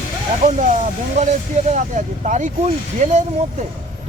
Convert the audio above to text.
এখন বেঙ্গল এসটিএফ এর হাতে আছে। তারিকুল জেলের মধ্যে।